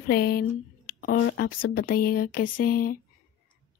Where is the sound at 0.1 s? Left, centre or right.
Left.